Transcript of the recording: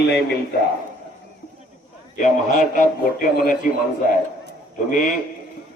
नहीं मिलता. या महाराष्ट्रात मोठ्या मनाची माणसं आहेत. तुम्ही.